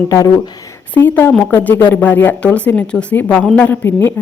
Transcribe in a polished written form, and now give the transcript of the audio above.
ఉంటారు. సీత ముఖర్జీ గారి భార్య తులసిని చూసి బాగున్నారా పిన్ని?